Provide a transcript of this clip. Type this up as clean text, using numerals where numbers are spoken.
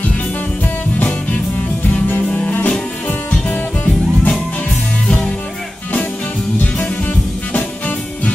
(no speech)